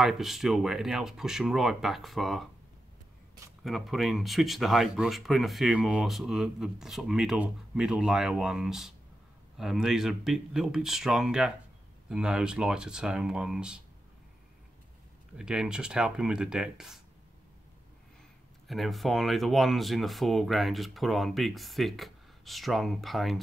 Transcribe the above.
Paper's still wet and it helps push them right back far. Then I put in, switch to the hake brush, put in a few more sort of the sort of middle layer ones. These are a little bit stronger than those lighter tone ones. Again, just helping with the depth. And then finally, the ones in the foreground, just put on big, thick, strong paint.